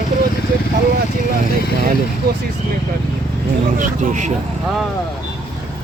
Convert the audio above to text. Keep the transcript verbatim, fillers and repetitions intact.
ककरो जे छै फलना चिलना दैके Ayan, कोशिश नहि करियै। Yan ang station. हँ।